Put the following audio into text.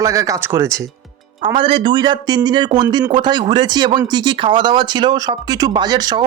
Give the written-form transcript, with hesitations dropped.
লাগা কাজ করেছে। আমাদের এই 2 রাত 3 দিনের কোন দিন কোথায় ঘুরেছি এবং কী কী খাওয়া দাওয়া ছিল সব কিছু বাজেট সহ।